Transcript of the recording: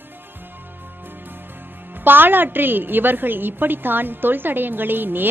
பாலாற்றில் இவர்கள் இப்படித்தான் தொல்தடயங்களை.